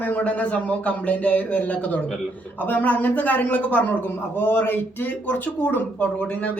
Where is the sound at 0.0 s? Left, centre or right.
Left.